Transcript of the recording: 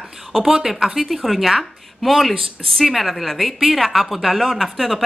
Οπότε αυτή τη χρονιά, μόλις σήμερα δηλαδή, πήρα από Νταλόν αυτό εδώ πέρα.